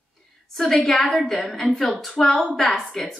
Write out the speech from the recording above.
So they gathered them and filled 12 baskets.